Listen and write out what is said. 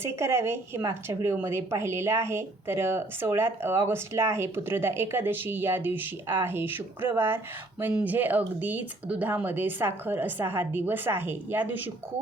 कसे करावे हे मागच्या व्हिडिओमध्ये पाहिलेलं आहे. तर 16 ऑगस्टला आहे पुत्रदा एकादशी. या दिवशी आहे शुक्रवार, म्हणजे अगदीच दुधामध्ये साखर असा हा दिवस आहे. या दिवशी खूप.